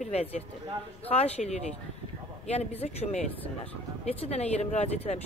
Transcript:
Bir vəziyyətdir. Xahiş eləyirik. Yəni bizə kömək etsinlər. Neçə dənə yerə müraciət eləmişik.